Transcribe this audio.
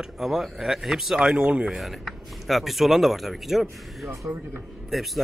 Ama hepsi aynı olmuyor yani. Ha, pis olan da var tabii ki canım. Ya tabii ki de. Hepsi.